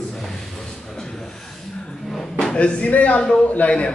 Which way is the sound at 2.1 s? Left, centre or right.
Centre.